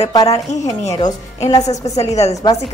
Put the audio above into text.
Preparar ingenieros en las especialidades básicas.